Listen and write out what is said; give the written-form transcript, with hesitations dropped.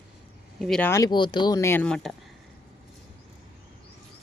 ఇవి రాలిపోతూ ఉన్నాయన్నమాట.